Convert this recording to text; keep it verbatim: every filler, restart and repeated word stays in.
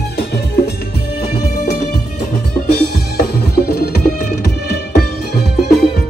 (no speech)